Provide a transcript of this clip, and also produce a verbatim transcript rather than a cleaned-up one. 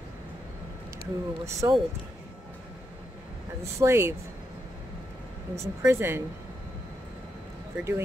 who was sold as a slave. He was in prison for doing